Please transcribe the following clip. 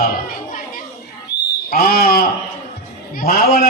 ఆ భావన.